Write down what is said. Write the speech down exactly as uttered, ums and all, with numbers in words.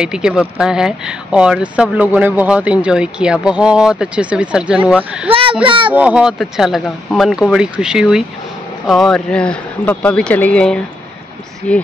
के बप्पा हैं और सब लोगों ने बहुत एंजॉय किया, बहुत अच्छे से विसर्जन हुआ, मुझे बहुत अच्छा लगा, मन को बड़ी खुशी हुई। और बप्पा भी चले गए हैं। ये।